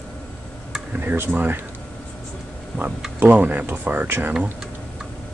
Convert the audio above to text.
And here's my blown amplifier channel.